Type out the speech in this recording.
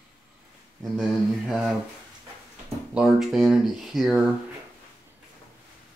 And then you have large vanity here.